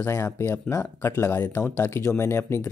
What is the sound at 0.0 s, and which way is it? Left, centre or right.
Speech, left.